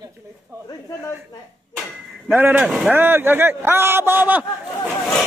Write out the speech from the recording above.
នៅនៅនៅ OK អបប។